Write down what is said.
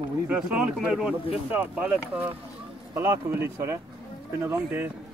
Assalamu alaikum everyone. Just at Balak village, sorry. It's been a long day.